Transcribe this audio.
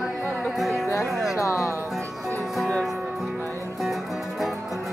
Oh, look at that child. She's just amazing.